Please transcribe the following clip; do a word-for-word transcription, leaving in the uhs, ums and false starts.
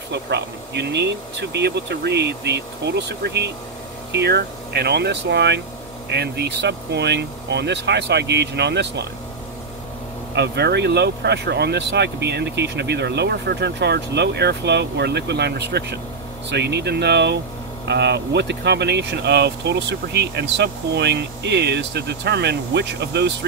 Flow problem. You need to be able to read the total superheat here and on this line, and the subcooling on this high side gauge and on this line. A very low pressure on this side could be an indication of either a low refrigerant charge, low airflow, or liquid line restriction. So you need to know uh, what the combination of total superheat and subcooling is to determine which of those three